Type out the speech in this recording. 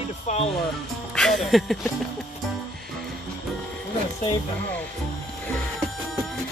Need to follow our brother. We're gonna save the house.